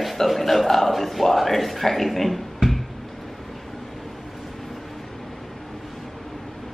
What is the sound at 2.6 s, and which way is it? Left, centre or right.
Music, right.